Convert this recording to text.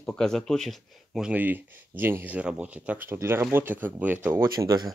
Пока заточишь, можно и деньги заработать. Так что для работы как бы это очень даже.